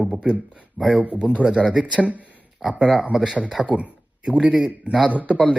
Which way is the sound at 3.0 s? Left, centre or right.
Centre.